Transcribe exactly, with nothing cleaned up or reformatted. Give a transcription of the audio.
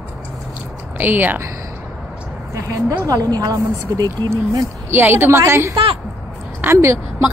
Iya. Ya handle kalau nih halaman segede gini, men. Ya itu makanya ambil.